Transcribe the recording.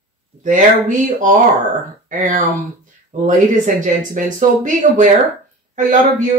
There we are, ladies and gentlemen. So be aware, a lot of you.